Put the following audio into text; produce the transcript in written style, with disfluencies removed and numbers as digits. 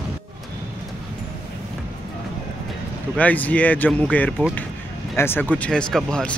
तो गाइस ये है जम्मू का एयरपोर्ट, ऐसा कुछ है इसका बाहर से।